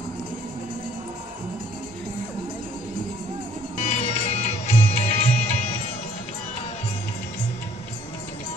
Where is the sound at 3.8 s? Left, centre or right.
Left.